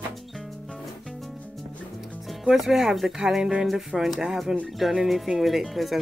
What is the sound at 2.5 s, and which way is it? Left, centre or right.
Speech, centre.